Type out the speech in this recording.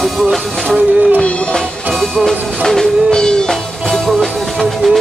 If it wasn't for you, if it wasn't for you, if it wasn't for you.